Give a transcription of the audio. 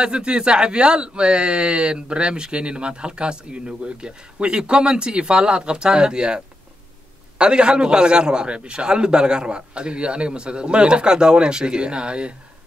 Mahadsantihiin saaxiibayaal. Barnaamijkeenina maanta halkaas ayuu noogu egyahay. Wixii comment iyo faalla aad qabtaana Aad iyo aad. Adiga hal mid baa lagaa rabaa. Reeb, insha Hal mid baa lagaa rabaa. Adiga iyo aniga mase? May, qofkaa daawanayaan sheegaya. Dadweynaha, haye.